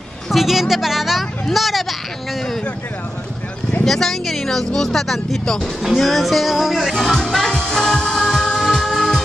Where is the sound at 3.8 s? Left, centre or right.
Centre.